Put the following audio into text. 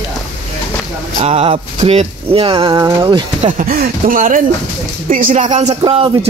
Upgrade-nya. Kemarin silahkan scroll video.